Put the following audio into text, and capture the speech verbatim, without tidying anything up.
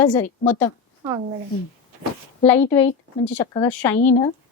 జరీ మొత్తం. అవును madam. Light weight, మంచి చక్కగా షైన్.